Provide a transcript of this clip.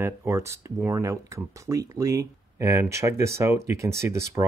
Or it's worn out completely. And check this out, you can see the sprocket.